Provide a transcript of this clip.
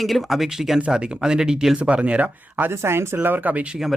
എങ്കിലും അപേക്ഷിക്കാൻ സാധിക്കും. അതിന്റെ ഡീറ്റെയിൽസ് പറഞ്ഞുതരാം. ആദ്യം സയൻസ് ഉള്ളവർക്ക് അപേക്ഷിക്കാൻ.